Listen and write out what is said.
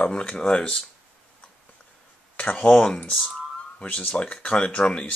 I'm looking at those. Cajones, which is like a kind of drum that you